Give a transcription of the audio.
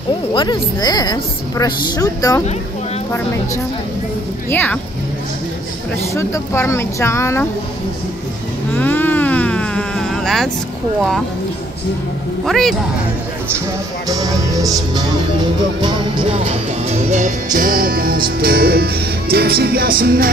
Oh, what is this? Prosciutto Parmigiano. Yeah. Prosciutto Parmigiano. That's cool. What are you?